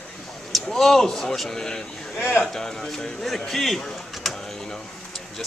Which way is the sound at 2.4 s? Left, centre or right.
Centre.